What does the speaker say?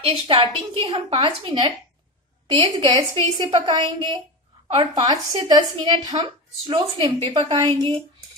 Starting के हम 5 minute तेज gas पे इसे पकाएंगे और 5 से 10 मिनट हम स्लो फ्लेम पे पकाएंगे।